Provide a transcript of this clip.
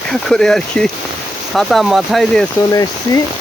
করে আর কি ছাতা মাথায় দিয়ে চলে এসেছি।